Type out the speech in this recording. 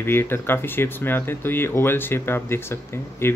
Aviator काफ़ी shapes में आते हैं, तो ये ओवल शेप है, आप देख सकते हैं।